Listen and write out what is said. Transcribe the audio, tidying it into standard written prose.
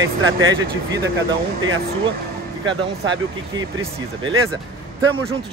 Estratégia de vida, cada um tem a sua e cada um sabe o que que precisa, beleza? Tamo junto.